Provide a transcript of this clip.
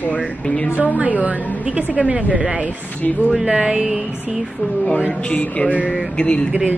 4. So ngayon, hindi kasi kami nag-rice. Gulay, seafood, or chicken, or grilled.